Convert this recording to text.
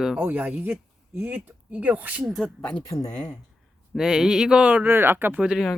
어우, 야, 이게 훨씬 더 많이 폈네. 네, 이거를 아까 보여드린.